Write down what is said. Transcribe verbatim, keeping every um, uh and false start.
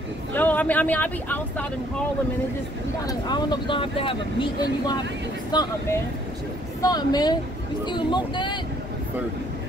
Yo, I mean, I mean, I be outside in Harlem, and it just, we gotta, I don't know, we gonna have to have a meeting. You gonna have to do something, man. Something, man. You see what Mook did? thirty.